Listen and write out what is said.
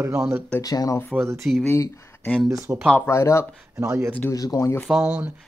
Put it on the channel for the TV, and this will pop right up. And all you have to do is just go on your phone.